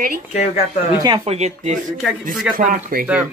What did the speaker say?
Ready? Okay, we got the. We can't forget this. We can't forget crock right here.